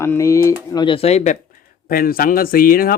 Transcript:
อันนี้เราจะใช้แบบแผ่นสังกะสีนะครับ